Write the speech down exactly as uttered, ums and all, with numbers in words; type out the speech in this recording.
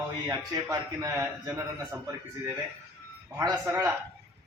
ಈ ಅಕ್ಷಯ ಪಾರ್ಕಿನ ಜನರನ್ನು ಸಂಪರ್ಕಿಸಿದ್ದೇವೆ. ಬಹಳ ಸರಳ.